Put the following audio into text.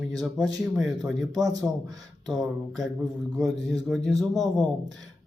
Nie zapłacimy, to nie płacą, to jakby niezgodnie z umową.